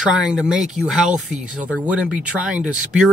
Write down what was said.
Trying to make you healthy, so they wouldn't be trying to